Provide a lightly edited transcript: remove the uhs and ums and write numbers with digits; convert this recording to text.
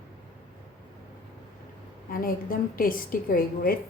आणि एकदम टेस्टी केळीगुळ आहेत.